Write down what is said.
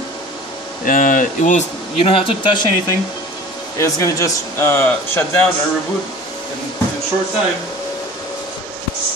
It will. You don't have to touch anything. It's gonna just shut down and reboot in short time.